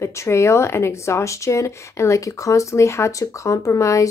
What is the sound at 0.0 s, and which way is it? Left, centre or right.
Speech, left.